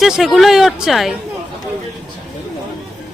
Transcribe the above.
সেগুলোই ওর চাই।